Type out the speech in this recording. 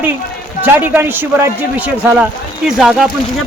ज्या ठिकाणी शिवराज्याभिषेक झाला ती जागा आपण तिथे.